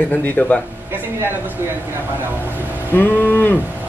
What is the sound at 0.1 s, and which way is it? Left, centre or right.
Speech, left.